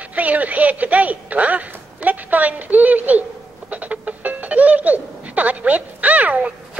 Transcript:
See who's here today, class. Let's find Lucy. Lucy. Start with L.